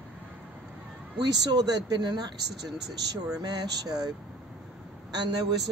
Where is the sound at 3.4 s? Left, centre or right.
Right.